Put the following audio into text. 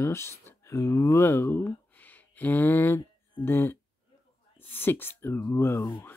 First row and the sixth row.